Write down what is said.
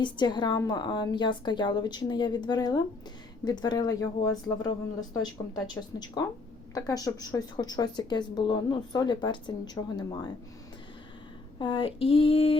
200 грам м'яска яловичини я відварила. Відварила його з лавровим листочком та чесночком. Таке, щоб щось, хоч щось якесь було, ну, солі, перця, нічого немає. І